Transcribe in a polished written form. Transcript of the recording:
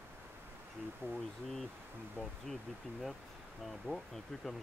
J'ai posé une bordure d'épinette en bas, un peu comme